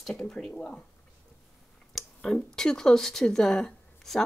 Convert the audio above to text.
Sticking pretty well. I'm too close to the